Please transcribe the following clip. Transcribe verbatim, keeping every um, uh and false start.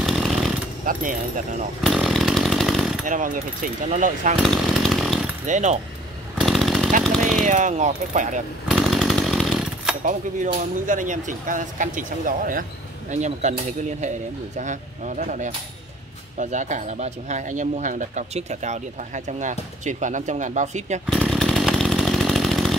Tắt nhẹ giật là nổ. Nên là mọi người phải chỉnh cho nó lợi xăng, dễ nổ, cắt nó mới ngọt mới khỏe được. Có một cái video em hướng dẫn anh em chỉnh căn chỉnh xăng gió này á. Anh em mà cần thì cứ liên hệ để em gửi cho ha. Nó rất là đẹp. Và giá cả là ba triệu hai. Anh em mua hàng đặt cọc trước thẻ cào điện thoại hai trăm ngàn, chuyển khoản năm trăm ngàn bao ship nhé.